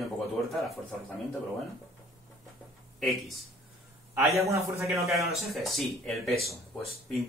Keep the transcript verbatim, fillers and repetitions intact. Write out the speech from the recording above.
Un poco tuerta la fuerza de rozamiento, pero bueno. X. ¿Hay alguna fuerza que no caiga en los ejes? Sí, el peso. Pues